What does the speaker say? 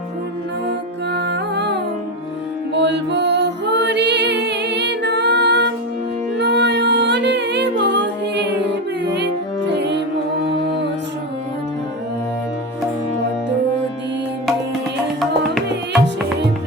পূর্ণ কাম বলবো হরি নাম, নয়নে বহিবে প্রেম শ্রদ্ধার, কতদিনে হবে সে।